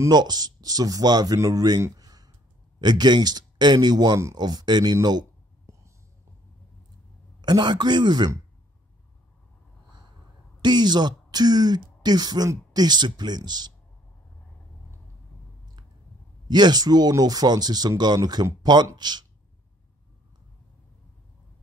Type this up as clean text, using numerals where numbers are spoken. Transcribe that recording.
Not survive in the ring against anyone of any note. And I agree with him. These are two different disciplines. Yes, we all know Francis Ngannou can punch.